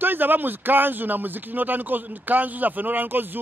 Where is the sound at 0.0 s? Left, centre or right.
Right.